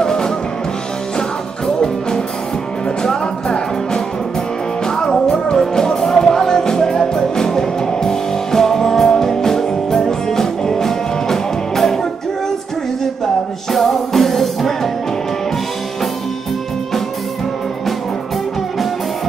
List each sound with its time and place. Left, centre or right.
0.0 s music: centre
1.8 s music: centre